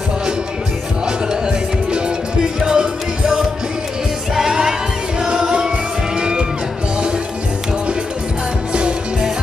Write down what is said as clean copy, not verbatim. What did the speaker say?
พี่น้องก็เลยนิยม นิยมนิยมพี่แสนนิยม อยากลองอยากลองให้ทุกท่านส่งแม่